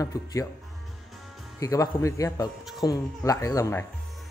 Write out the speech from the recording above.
50 triệu khi các bác không biết ghép và không lại cái dòng này.